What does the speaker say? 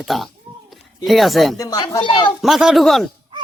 ঠিক আছে, মাথা ঢুকন।